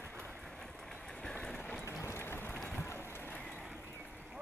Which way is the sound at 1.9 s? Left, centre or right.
Left.